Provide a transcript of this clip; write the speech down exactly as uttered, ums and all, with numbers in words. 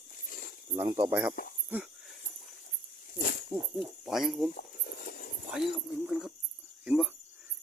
หลังต่อไปครับ อู้หูปลายังครับผม ปลายังครับเห็นกันครับ เห็นปะ